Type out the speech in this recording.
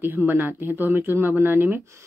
हम बनाते हैं। तो हमें चूरमा बनाने में।